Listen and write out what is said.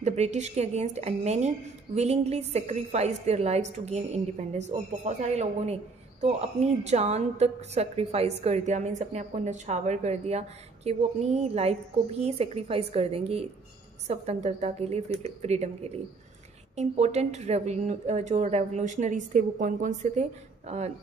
The British के against, and many willingly sacrifice their lives to gain independence. और बहुत सारे लोगों ने तो अपनी जान तक सेक्रीफाइस कर दिया, मीन्स अपने आप को नछावर कर दिया कि वो अपनी लाइफ को भी सेक्रीफाइस कर देंगे स्वतंत्रता के लिए, फ्रीडम के लिए। इम्पोर्टेंट जो रेवोल्यूशनरीज थे वो कौन कौन से थे?